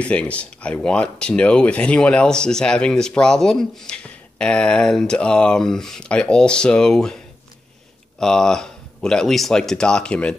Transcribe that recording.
Things. I want to know if anyone else is having this problem, and I also would at least like to document.